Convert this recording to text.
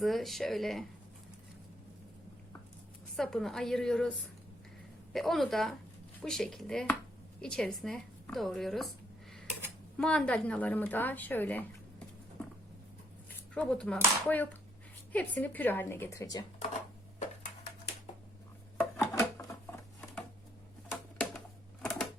Şöyle sapını ayırıyoruz ve onu da bu şekilde içerisine doğruyoruz. Mandalinalarımı da şöyle robotuma koyup hepsini püre haline getireceğim.